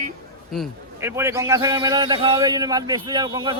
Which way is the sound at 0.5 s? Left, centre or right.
Centre.